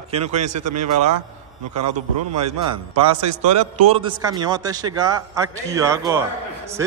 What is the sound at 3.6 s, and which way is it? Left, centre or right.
A man's voice, centre.